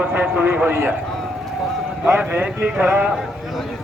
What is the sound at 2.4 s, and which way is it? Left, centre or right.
Speech, right.